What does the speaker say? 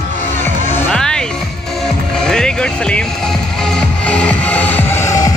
Nice, very good Salim.